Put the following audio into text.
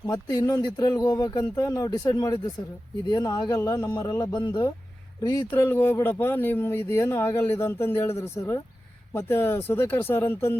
ಮತ್ತೆ ಇನ್ನೊಂದು ಇದ್ರಲ್ಲಿ ಹೋಗ್ಬೇಕಂತ ನಾವು ಡಿಸೈಡ್ ಮಾಡಿದ್ವಿ ಸರ್. ಇದೇನು ಆಗಲ್ಲ, ನಮ್ಮರೆಲ್ಲ ಬಂದು ಇದ್ರಲ್ಲಿ ಹೋಗ್ಬಿಡಪ್ಪ, ನಿಮ್ಮ ಇದೇನು ಆಗಲ್ಲ ಇದು ಅಂತಂದು ಹೇಳಿದ್ರು ಸರ್. ಮತ್ತು ಸುಧಾಕರ್ ಸರ್ ಅಂತಂದು.